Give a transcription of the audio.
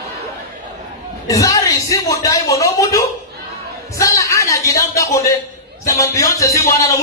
Zari sibu Diamond, uwo mutu? Sala ana gidam takum de. Zaman Beyonce sibu ana, ana